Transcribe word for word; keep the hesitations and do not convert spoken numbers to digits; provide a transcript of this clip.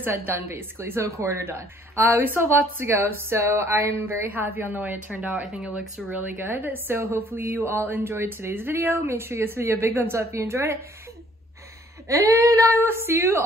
Done basically, so a quarter done. Uh, we still have lots to go, so I'm very happy on the way it turned out. I think it looks really good. So hopefully you all enjoyed today's video. Make sure you give this video a big thumbs up if you enjoyed it. And I will see you